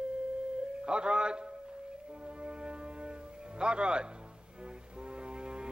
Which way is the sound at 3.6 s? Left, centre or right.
Right.